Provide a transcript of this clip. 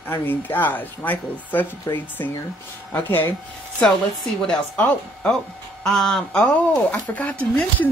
I mean, gosh, Michael's such a great singer. Okay, so let's see what else. Oh, I forgot to mention.